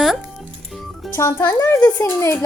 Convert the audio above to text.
Çantan nerede senin evladım?